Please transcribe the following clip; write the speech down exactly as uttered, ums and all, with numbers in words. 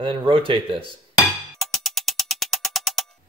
And then rotate this.